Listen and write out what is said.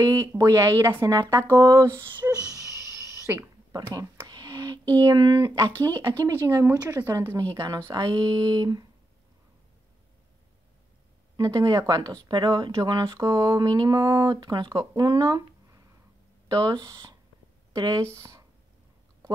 Hoy voy a ir a cenar tacos. Sí, por fin. Y aquí en Beijing hay muchos restaurantes mexicanos. Hay... no tengo idea cuántos, pero yo conozco mínimo, conozco 1, 2, 3,